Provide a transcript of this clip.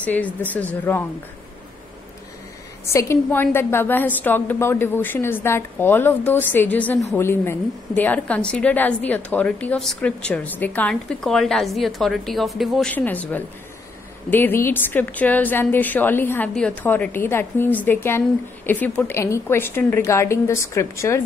Says this is wrong. Second point that Baba has talked about devotion is that all of those sages and holy men, they are considered as the authority of scriptures. They can't be called as the authority of devotion as well. They read scriptures and they surely have the authority. That means they can, if you put any question regarding the scripture,